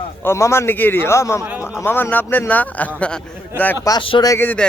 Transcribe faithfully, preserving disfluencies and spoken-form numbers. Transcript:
ও মামার নাকি এটি? ও মামার না আপনার না? যাক, পাঁচশো টাকা কেজি দেয়।